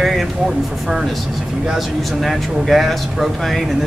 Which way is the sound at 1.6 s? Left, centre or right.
Centre.